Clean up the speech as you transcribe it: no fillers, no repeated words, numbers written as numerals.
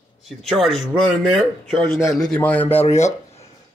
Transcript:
See the charge is running there, charging that lithium ion battery up.